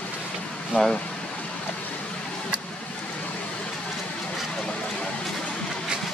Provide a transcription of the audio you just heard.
来了。